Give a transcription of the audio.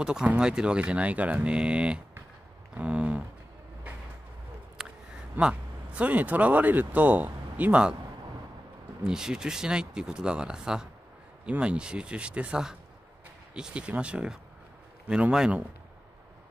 こと考えてるわけじゃないからね。うん。まあ、そういうのにとらわれると、今に集中しないっていうことだからさ、今に集中してさ、生きていきましょうよ。目の前の。